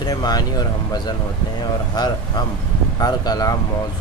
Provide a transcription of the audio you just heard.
मानी और हम वज़न होते हैं और हर कलाम।